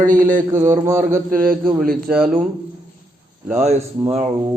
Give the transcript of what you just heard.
വഴിയിലേക്ക്, നേർമാർഗത്തിലേക്ക് വിളിച്ചാലും ലാ യസ്മഊ.